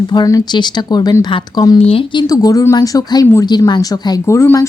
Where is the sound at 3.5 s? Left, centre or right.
Left.